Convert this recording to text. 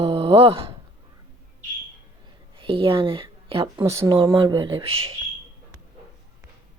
Oh. Yani yapması normal böyle bir şey.